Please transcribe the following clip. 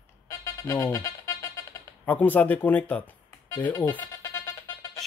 No. Acum s-a deconectat pe off.